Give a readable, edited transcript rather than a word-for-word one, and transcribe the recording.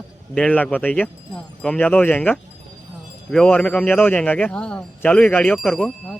1.5 लाख बताइए क्या? हाँ. कम ज़्यादा हो जाएगा? हाँ. व्यवहार में कम ज़्यादा हो जाएगा क्या? हाँ. चालू है गाड़ी वक्कर को? हाँ.